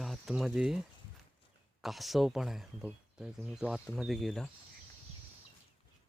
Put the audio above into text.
आतमध्ये कासव पण आहे, बघताय तुम्ही, तो आतमध्ये गेला.